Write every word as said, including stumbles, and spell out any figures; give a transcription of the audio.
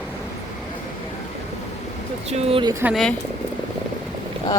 প্রচুর এখানে।